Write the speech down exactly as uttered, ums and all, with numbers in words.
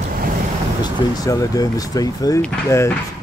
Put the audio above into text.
The street seller doing the street food, uh,